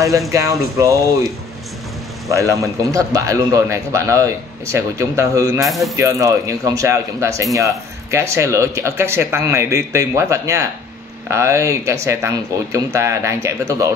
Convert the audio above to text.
Lên cao được rồi. Vậy là mình cũng thất bại luôn rồi này các bạn ơi. Cái xe của chúng ta hư nát hết trơn rồi, nhưng không sao, chúng ta sẽ nhờ các xe lửa chở các xe tăng này đi tìm quái vật nha. Đấy, các xe tăng của chúng ta đang chạy với tốc độ.